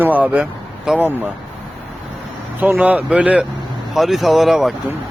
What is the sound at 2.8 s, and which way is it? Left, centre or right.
Speech, centre.